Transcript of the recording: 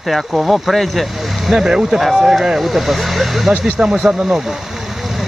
Ako ovo pređe. Ne bre, utepa se, ga je, utepa se. Znaš ti šta mu je sad na nogu?